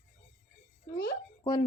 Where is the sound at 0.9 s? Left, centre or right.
Left.